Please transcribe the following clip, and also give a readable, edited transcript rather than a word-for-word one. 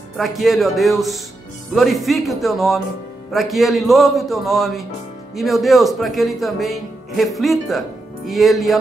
Para que ele, ó Deus, glorifique o teu nome, para que ele louve o teu nome e, meu Deus, para que ele também reflita e ele